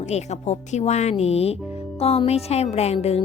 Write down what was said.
เอกภพที่ว่านี้ ก็ไม่ใช่แรงดึง